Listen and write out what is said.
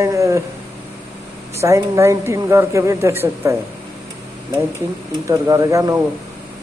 Sign 19 करके भी देख सकते हैं। 19 इंटर करेगा ना वो।